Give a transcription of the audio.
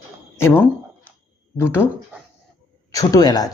এবং দুটো ছোটো এলাচ।